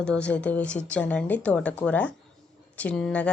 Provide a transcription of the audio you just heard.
దోశ అయితే వేసి ఇచ్చానండి. తోటకూర చిన్నగా.